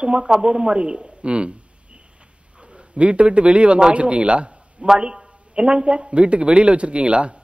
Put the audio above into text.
சும்மா கபோர்டு மாதிரி. ம். வீட்டை விட்டு வெளியே வந்தா வச்சிருக்கீங்களா? வலி என்னங்க சார்? வீட்டுக்கு வெளியில வச்சிருக்கீங்களா?